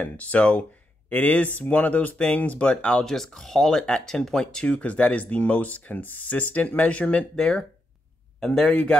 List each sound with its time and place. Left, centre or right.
0.0 s speech: left
3.1 s speech: centre
8.6 s speech: left